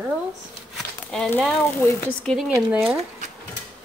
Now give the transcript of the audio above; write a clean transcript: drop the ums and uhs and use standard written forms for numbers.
And now we're just getting in there.